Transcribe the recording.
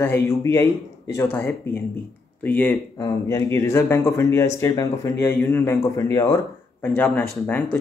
है UBI, ये चौथा है PNB। तो ये यानी कि Reserve Bank of India, State Bank of India, Union Bank of India और पंजाब नेशनल बैंक। तो।